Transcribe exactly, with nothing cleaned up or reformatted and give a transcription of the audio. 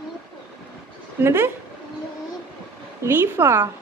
என்னது லீஃபா?